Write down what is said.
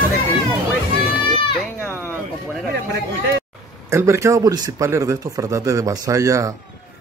Les pedimos pues que vengan a componer aquí. El mercado municipal Ernesto Fernández de Masaya